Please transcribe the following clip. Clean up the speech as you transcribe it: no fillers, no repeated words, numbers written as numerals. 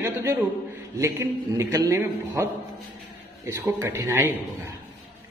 तो जरूर, लेकिन निकलने में बहुत इसको कठिनाई होगा।